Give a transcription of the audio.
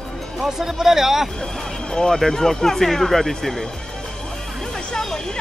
好吃的不得了啊！ Oh, ada yang jual kucing juga di sini.